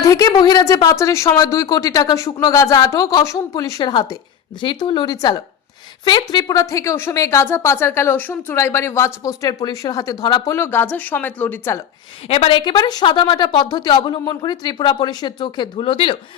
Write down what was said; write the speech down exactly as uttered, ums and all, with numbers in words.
থেকে বহিরাজ্যে পাচারের সময় দুই কোটি টাকা শুকনো গাঁজা আটক অসম পুলিশের হাতে, ধৃত লরি চালক। ফের ত্রিপুরা থেকে অসমে গাঁজা পাচারকালে অসম চুরাইবাড়ি ওয়াচ পোস্টের পুলিশের হাতে ধরা পড়ল গাঁজা সমেত লরি চালক। এবার একেবারে সাদামাটা পদ্ধতি অবলম্বন করে ত্রিপুরা পুলিশের চোখে ধুলো দিল।